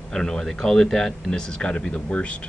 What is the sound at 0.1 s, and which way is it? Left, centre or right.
Speech, centre.